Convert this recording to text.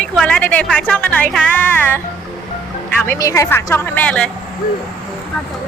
ไม่ควรแล้วเด็กๆฝากช่องกันหน่อยค่ะ ไม่มีใครฝากช่องให้แม่เลย